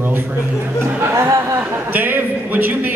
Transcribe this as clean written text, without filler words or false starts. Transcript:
Girlfriend. Dave, would you be